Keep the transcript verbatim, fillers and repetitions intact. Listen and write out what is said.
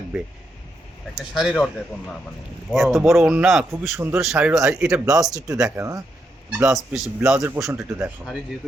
একটা শাড়ির অর্ধেক ওড়না, মানে এত বড় ওড়না, খুবই সুন্দর শাড়ির। আর এটা ব্লাউজটা একটু দেখা, হ্যাঁ, ব্লাউজ পিস, ব্লাউজের পোর্শনটা একটু দেখো। শাড়ি যেহেতু।